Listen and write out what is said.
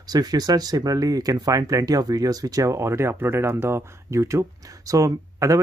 So if you search similarly, you can find plenty of videos which I have already uploaded on the YouTube. So otherwise,